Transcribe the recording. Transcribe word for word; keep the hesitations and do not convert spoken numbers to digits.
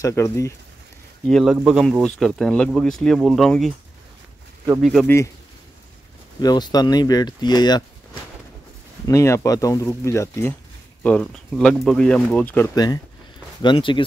कर दी। ये लगभग हम रोज़ करते हैं। लगभग इसलिए बोल रहा हूँ कि कभी कभी व्यवस्था नहीं बैठती है या नहीं आ पाता हूँ तो रुक भी जाती है, पर लगभग ये हम रोज़ करते हैं। गन चिकित्सा।